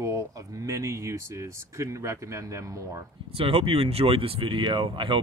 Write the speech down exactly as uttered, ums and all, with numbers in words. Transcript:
Of many uses. Couldn't recommend them more. So I hope you enjoyed this video. I hope